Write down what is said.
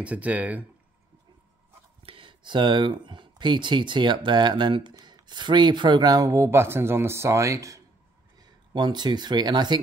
To do. So PTT up there, and then three programmable buttons on the side. 1, 2, 3. And I think